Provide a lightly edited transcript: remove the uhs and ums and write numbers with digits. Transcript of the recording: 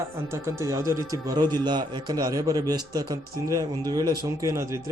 ಅಂತಕ್ಕಂಥ ಯಾವುದೇ ರೀತಿ ಬರೋದಿಲ್ಲ. ಯಾಕಂದರೆ ಅರೆಬರೆ ಬೇಯಿಸ್ತಕ್ಕಂಥ ತಿಂದರೆ ಒಂದು ವೇಳೆ ಸೋಂಕು ಏನಾದರೂ ಇದ್ದರೆ.